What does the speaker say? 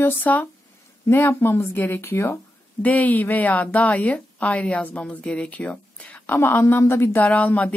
Ne yapmamız gerekiyor? D'yi veya da'yı ayrı yazmamız gerekiyor. Ama anlamda bir daralma,